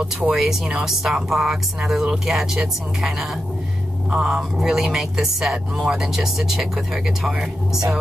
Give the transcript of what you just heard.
Toys, you know, a Stompbox and other little gadgets, and kind of really make this set more than just a chick with her guitar. So.